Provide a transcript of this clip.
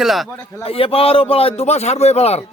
এ পাড়ার ও পাড়ায় দুবার সারবো এ পাড়ার।